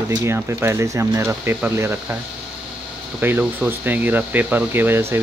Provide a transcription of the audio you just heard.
तो देखिए यहाँ पे पहले से हमने रफ पेपर ले रखा है। तो कई लोग सोचते हैं कि रफ पेपर की वजह से।